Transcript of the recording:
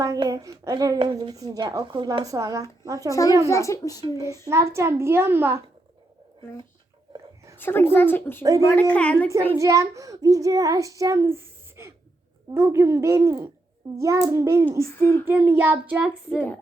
Gelin ödevlerimizi bitirince okuldan sonra. Ne yapacağım biliyor İnşallah güzel musun? çekmişimdir. Ne yapacağım biliyor musun? İnşallah güzel çekmişimdir. Bu arada Ödevlerimi karanlıkta bitireceğim. Videoyu açacağım. Bugün benim, yarın benim istediklerimi yapacaksın.